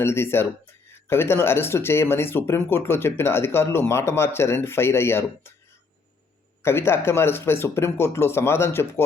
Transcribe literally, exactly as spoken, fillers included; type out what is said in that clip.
నిలదీశారు. కవితను అరెస్టు చేయమని సుప్రీంకోర్టులో చెప్పిన అధికారులు మాట మార్చారని ఫైర్ అయ్యారు. కవిత అక్రమ అరెస్టుపై సుప్రీంకోర్టులో సమాధానం చెప్పుకో.